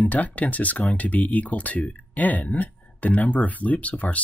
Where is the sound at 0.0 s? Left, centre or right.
Left.